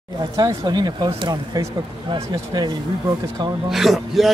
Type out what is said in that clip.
Yeah, Ty Slanina posted on Facebook yesterday he rebroke his collarbone. Yeah,